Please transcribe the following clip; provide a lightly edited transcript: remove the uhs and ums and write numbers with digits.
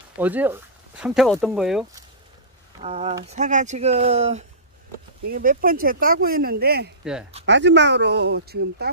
어제 상태가 어떤 거예요? 아, 사과 지금 이게 몇 번째 따고 있는데 예. 마지막으로 지금 따고.